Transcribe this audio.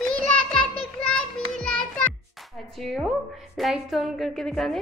B letter दिख रहा है, बी लेटर। हो लाइट्स ऑन करके दिखाने।